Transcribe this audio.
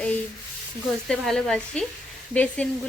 এই ঘষতে ভালোবাসি। বেসিনগুলো।